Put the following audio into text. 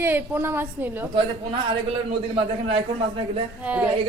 পোনা মাছ নিল। তো এই যে পোনা, আর এগুলো নদীর মাছ দেখেন, রায়খোর মাছ না এগুলো? হ্যাঁ।